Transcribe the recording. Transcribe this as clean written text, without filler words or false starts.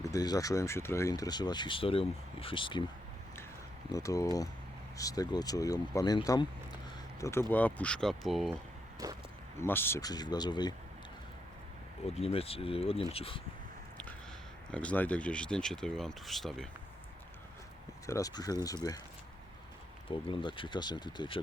Gdy zacząłem się trochę interesować historią i wszystkim, no to z tego, co ją pamiętam, to to była puszka po masce przeciwgazowej od Niemców. Jak znajdę gdzieś zdjęcie, to wam tu wstawię. I teraz przyszedłem sobie pooglądać, czy czasem tutaj czegoś.